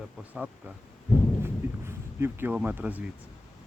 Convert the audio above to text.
Посадка в пів кілометра звідси.